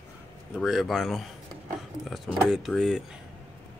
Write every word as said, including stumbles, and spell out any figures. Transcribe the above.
The red vinyl. Got some red thread.